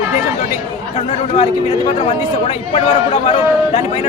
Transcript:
ఉద్దేశంతో ఇక్కడ ఉన్నటువంటి వారికి వినతి పత్రం అందిస్తే కూడా ఇప్పటి వరకు కూడా వారు దానిపైన.